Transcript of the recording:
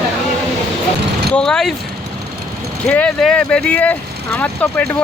তো গাইজ, খেয়ে দিয়ে বেরিয়ে আমার তো পেট।